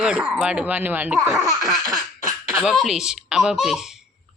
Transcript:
వాడు వాడిని వండుకో. అబ్బా ప్లీజ్, అబ్బా ప్లీజ్.